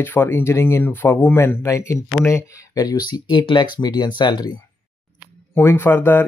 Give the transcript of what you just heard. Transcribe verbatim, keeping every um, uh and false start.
For engineering in for women, right, in Pune, where you see eight lakhs median salary. Moving further,